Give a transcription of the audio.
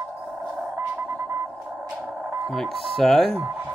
Like so.